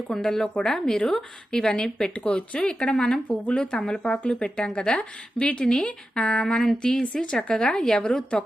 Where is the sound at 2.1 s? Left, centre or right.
Left.